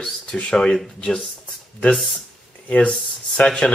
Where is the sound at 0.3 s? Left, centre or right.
Centre.